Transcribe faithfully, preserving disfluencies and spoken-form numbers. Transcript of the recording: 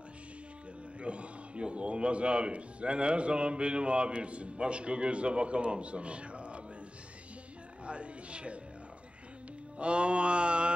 Aşkına. Yok, yok olmaz abi. Sen her zaman benim abimsin. Başka gözle bakamam sana. Abi, hadi içeri ya. Aman.